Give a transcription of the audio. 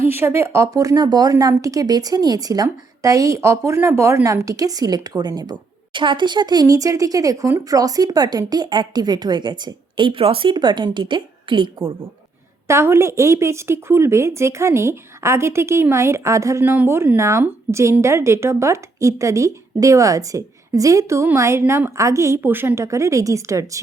হিসাবে অপর্ণা বর নামটিকে বেছে নিয়েছিলাম, তাই এই অপর্ণা বর নামটিকে সিলেক্ট করে নেব। সাথে সাথে নিচের দিকে দেখুন প্রসিড বাটনটি অ্যাক্টিভেট হয়ে গেছে। এই প্রসিড বাটনটিতে ক্লিক করব। তাহলে এই পেজটি খুলবে, যেখানে আগে থেকেই মায়ের আধার নম্বর, নাম, gender, date of birth ইত্যাদি দেওয়া আছে, যেহেতু মায়ের নাম আগেই পোষণ ট্র্যাকারে রেজিস্টার্ড ছিল।